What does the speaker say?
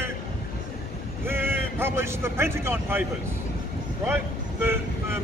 Who published the Pentagon Papers, right? The